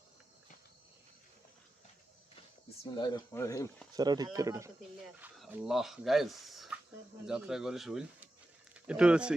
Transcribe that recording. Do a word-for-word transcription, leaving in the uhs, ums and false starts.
বিসমিল্লাহির রহমানির রহিম। স্যার ঠিক করে। আল্লাহ গাইস, যাত্রা করে শুইল। একটু।